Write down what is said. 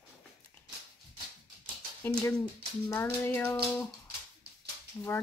Intermario.